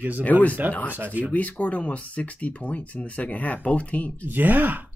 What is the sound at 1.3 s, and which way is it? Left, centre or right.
Speech, left.